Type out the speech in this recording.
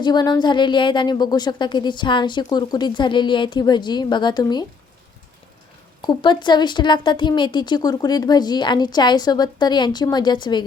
भजी बनवून झालेली आहेत आणि बघू शकता किती छान अशी कुरकुरीत झालेली आहे ही भजी. बघा तुम्ही, खूपच चविष्ट लागतात ही मेथीची कुरकुरीत भजी आणि चायसोबत तर यांची मजाच वेगळी.